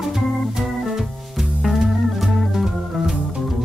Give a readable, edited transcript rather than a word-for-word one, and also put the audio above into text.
(no speech)